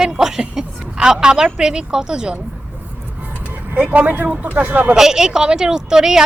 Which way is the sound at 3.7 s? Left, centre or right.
Right.